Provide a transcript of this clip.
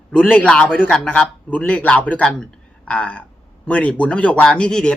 ลุ้นเลขลาวไปด้วยกันนะครับ ลุ้นเลขลาวไปด้วยกัน มื้อนี้บุญนำโชคว่ามีทีเด็ด